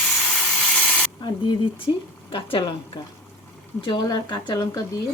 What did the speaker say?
আর দিয়ে দিচ্ছি কাঁচা লঙ্কা। জল আর কাঁচা লঙ্কা দিয়ে।